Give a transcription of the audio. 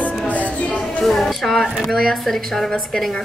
Shot, a really aesthetic shot of us getting our